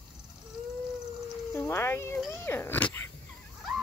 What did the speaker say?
Then why are you here?